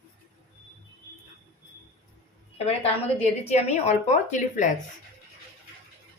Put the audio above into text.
এবারে তার মধ্যে দিয়ে দিচ্ছি আমি অল্প চিলি ফ্লেক্স।